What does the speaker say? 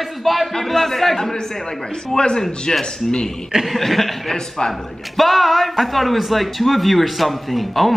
Five people have sex. I'm going to say it like Bryce. It wasn't just me. There's 5 other guys. 5? I thought it was like 2 of you or something. Oh